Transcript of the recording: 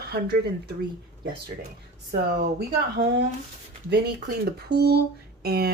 103 yesterday. So we got home, Vinny cleaned the pool, and